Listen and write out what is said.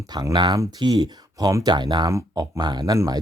ถังน้ำที่พร้อมจ่ายน้ำออกมานั่นหมาย